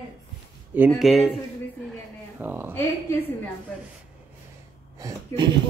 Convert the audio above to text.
इनके सूट भी सी लिया नया। हाँ। एक के सिल्या पर। क्योंकि